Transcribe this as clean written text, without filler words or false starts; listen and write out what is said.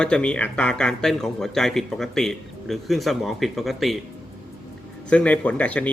ก็จะมีอัตราการเต้นของหัวใจผิดปกติ หรือคลื่นสมองผิดปกติ ซึ่งในผลดัชนี